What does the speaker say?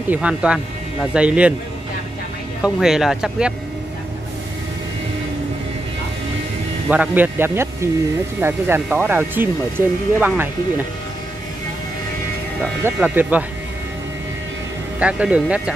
Thì hoàn toàn là dày liền, không hề là chắp ghép. Và đặc biệt đẹp nhất thì nó chính là cái dàn tó đào chim ở trên cái ghế băng này quý vị này. Đó, rất là tuyệt vời. Các cái đường nét chạm.